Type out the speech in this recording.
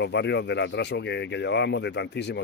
Los barrios del atraso que llevábamos de tantísimos.